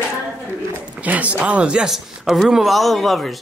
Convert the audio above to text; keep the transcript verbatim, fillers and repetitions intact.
Yes, olives, yes. A room of olive lovers.